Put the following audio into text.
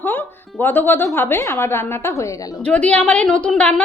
গদগদভাবে আমার রান্নাটা হয়ে গেল। যদি আমার এই নতুন রান্না